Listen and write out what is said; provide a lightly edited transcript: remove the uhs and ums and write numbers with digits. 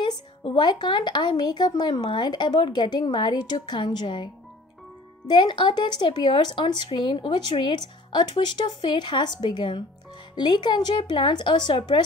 Why can't I make up my mind about getting married to Kangjae? Then a text appears on screen which reads, "A twist of fate has begun. Lee Kangjae plans a surprise